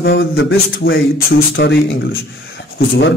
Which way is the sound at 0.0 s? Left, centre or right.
Left.